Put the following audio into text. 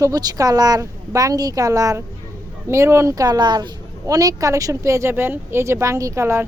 সবুজ কালার, বাঙ্গি colour, maroon colour, অনেক কালেকশন পেয়ে যাবেন। এই যে বাঙ্গি কালার।